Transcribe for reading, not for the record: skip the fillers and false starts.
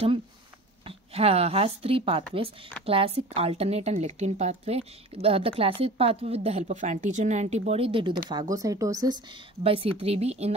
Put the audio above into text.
Has three pathways: classic, alternate and lectin pathway. The classic pathway, with the help of antigen antibody, they do the phagocytosis by C3b. In